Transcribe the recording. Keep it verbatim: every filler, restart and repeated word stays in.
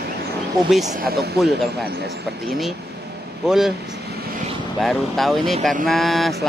Kubis atau kul kawan-kawan. Ya, seperti ini kul. Baru tahu ini karena.